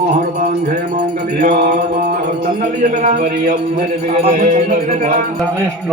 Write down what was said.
હરદાંઘે મંગલ્યાણ ચંદન લઈએ પેલા. વિષ્ણુ.